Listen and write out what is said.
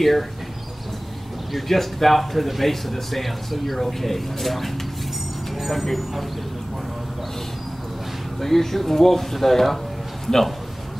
Here, you're just about to the base of the sand, so you're okay. Yeah. Thank you. So you're shooting wolves today, huh? No.